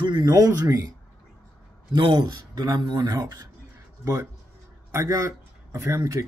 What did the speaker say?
Truly knows me knows that I'm the one that helps. But I got a family to take.